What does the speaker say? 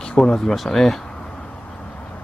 聞こえなってきましたね。